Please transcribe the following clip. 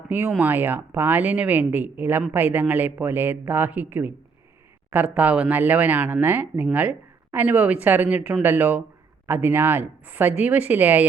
ആത്മീയവുമായ പാലിനു വേണ്ടി ഇളം പൈതങ്ങളെപ്പോലെ ദാഹിക്കുവിൻ. കർത്താവ് നല്ലവനാണെന്ന് നിങ്ങൾ അനുഭവിച്ചറിഞ്ഞിട്ടുണ്ടല്ലോ. അതിനാൽ സജീവശിലയായ